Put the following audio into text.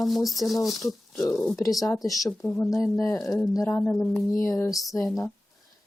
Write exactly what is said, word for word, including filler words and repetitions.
Мусила отут обрізати, щоб вони не, не ранили мені сина.